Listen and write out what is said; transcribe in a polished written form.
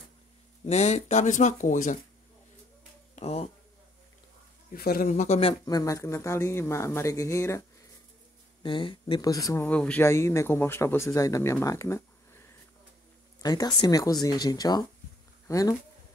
Né? Tá a mesma coisa. Ó. E fora da mesma coisa, minha máquina tá ali, a Maria Guerreira, né? Depois vocês vão ver aí, né? Que eu vou mostrar pra vocês aí na minha máquina. Aí tá assim minha cozinha, gente, ó. Tá vendo?